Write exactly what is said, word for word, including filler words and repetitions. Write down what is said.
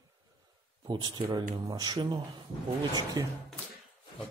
Под стиральную машину, полочки.